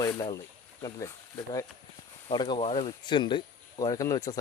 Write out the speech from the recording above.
വയലിലുള്ളത് കണ്ടില്ലേ? ഇതൊക്കെ അവിടെയൊക്കെ വാഴ വെച്ചിട്ടുണ്ട്. വാഴക്കന്ന് വെച്ച.